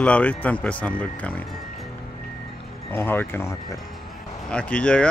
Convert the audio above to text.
La vista empezando el camino. Vamos a ver qué nos espera. Aquí llegamos.